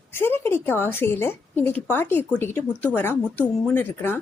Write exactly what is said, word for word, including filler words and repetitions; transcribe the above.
சிறகடிக்க ஆசையில இன்னைக்கு பாட்டியை கூட்டிக்கிட்டு முத்து வரான். முத்து உம்முன்னு இருக்கிறான்.